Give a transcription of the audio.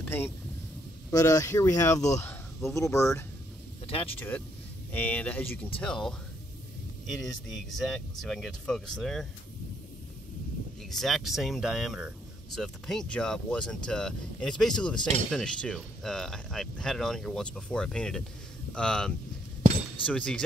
Paint. But here we have the little bird attached to it, and as you can tell, it is the exact, let's see if I can get it to focus there, the exact same diameter. So if the paint job wasn't, and it's basically the same finish too. I had it on here once before I painted it. So it's the exact